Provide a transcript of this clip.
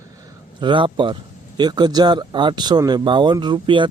રાપર 1852 રૂપિયા.